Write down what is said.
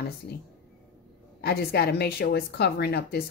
Honestly, I just got to make sure it's covering up this